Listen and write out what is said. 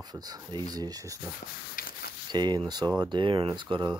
It's easy, it's just a key in the side there, and it's got a